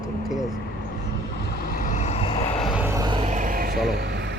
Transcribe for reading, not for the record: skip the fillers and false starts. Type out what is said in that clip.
ঠিক আছে, চলো।